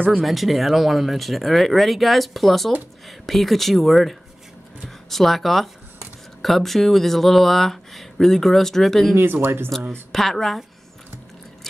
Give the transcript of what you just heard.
Never mention it. I don't want to mention it. All right, ready, guys? Plusle, Pikachu word, Slakoth, Cubchoo with his little really gross dripping. He needs to wipe his nose. Patrat.